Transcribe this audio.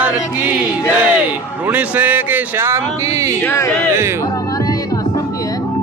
की जय, रुणिचे के श्याम की जय। और हमारे एक आश्रम भी है।